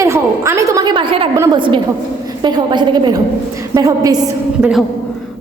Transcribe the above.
বের হও, আমি তোমাকে বাসায় রাখবো না বলছি, বের হও, বের হও, বাসা থেকে বের হও, বের হও, প্লিজ বের হও।